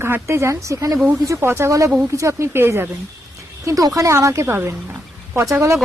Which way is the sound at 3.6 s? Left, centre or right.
Right.